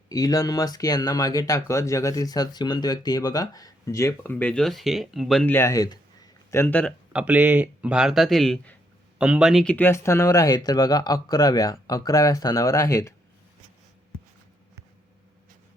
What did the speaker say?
Elon Musk यांना मागे टाकत जगातील सर्वात श्रीमंत व्यक्ती हे बघा जेफ बेजोस हे बनले आहेत. त्यानंतर आपले भारतातील अंबानी कितव्या स्थानावर आहेत? तर बघा 11व्या स्थानावर आहेत.